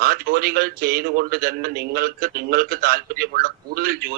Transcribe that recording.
ആ ജോലികൾ ചെയ്തുകൊണ്ട് തന്നെ നിങ്ങൾക്ക് താല്പര്യമുള്ള കൂടുതൽ ജോലി.